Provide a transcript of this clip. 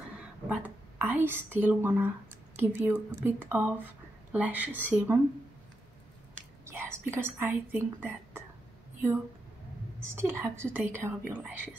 But I still wanna give you a bit of lash serum. Yes, because I think that you still have to take care of your lashes.